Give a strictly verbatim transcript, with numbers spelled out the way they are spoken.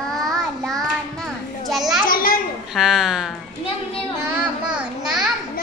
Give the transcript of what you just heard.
लन जलन। हाँ। नाम नाम।